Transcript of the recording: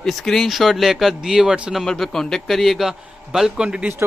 Screenshot लेकर दिए WhatsApp number पर कांटेक्ट करिएगा। Bulk quantity stock.